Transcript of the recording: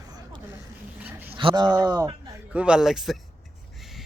হ্যাঁ, খুব ভালো লাগছে।